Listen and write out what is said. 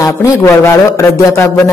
આપણે ગોળવાળો અડદિયા પાક.